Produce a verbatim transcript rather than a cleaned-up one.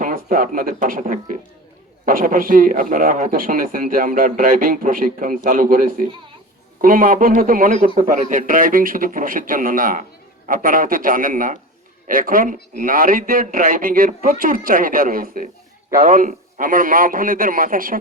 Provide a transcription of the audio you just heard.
সংস্থা আপনাদের পাশে থাকবে। পাশাপাশি আপনারা হয়তো শুনেছেন যে আমরা ড্রাইভিং প্রশিক্ষণ চালু করেছি। কোনো মা বোন হয়তো মনে করতে পারে যে ড্রাইভিং শুধু পুরুষের জন্য না, আপনারা হয়তো জানেন না, এখন নারীদের ড্রাইভিং এর প্রচুর চাহিদা রয়েছে। কারণ আমার মা বোনেদের মাথা।